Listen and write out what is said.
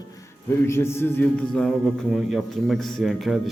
Ve ücretsiz yıldızname bakımı yaptırmak isteyen kardeşlerimiz.